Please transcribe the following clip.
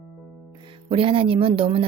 우리 하나님은 너무나